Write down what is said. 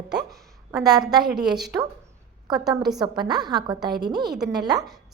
ಒಂದು ಅರ್ಧ ಹಿಡಿಯಷ್ಟು ಕೊತ್ತಂಬರಿ ಸೊಪ್ಪನ್ನು ಹಾಕೋತಾ ಇದ್ದೀನಿ. ಇದನ್ನೆಲ್ಲ.